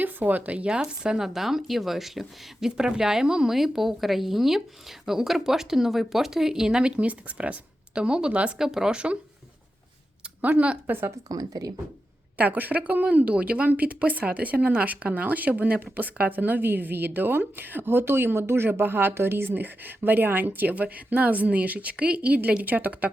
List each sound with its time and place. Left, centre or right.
0.0 s speech: right
0.7 s speech: centre
8.5 s speech: centre
10.9 s speech: right
12.4 s speech: right